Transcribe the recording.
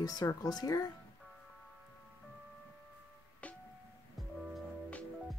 Circles here.